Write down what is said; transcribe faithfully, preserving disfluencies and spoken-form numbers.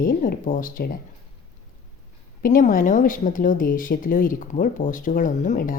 ഒരു പോസ്റ്റ് ഇടാൻ. പിന്നെ മനോവിഷമത്തിലോ ദേഷ്യത്തിലോ ഇരിക്കുമ്പോൾ പോസ്റ്റുകളൊന്നും ഇടാ.